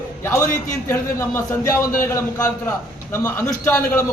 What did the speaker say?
ಯಾವ ರೀತಿ ಅಂತ ಹೇಳಿದ್ರೆ, ನಮ್ಮ ಸಂಧ್ಯಾ ವಂದನೆಗಳ ಮುಖಾಂತರ, ನಮ್ಮ ಅನುಷ್ಠಾನಗಳ.